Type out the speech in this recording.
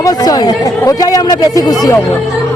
অবশ্যই ওটাই আমরা বেশি খুশি হব।